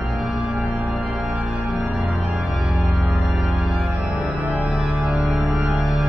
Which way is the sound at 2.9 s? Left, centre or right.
Centre.